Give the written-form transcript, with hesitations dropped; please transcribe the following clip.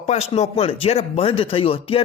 કપાસનો પણ જ્યારે બંધ થયો ત્યારે.